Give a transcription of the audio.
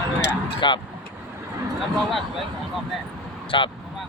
เลยอ่ะ ครับ รับรองว่าสวยกว่ารอบแรก ครับ เพราะว่า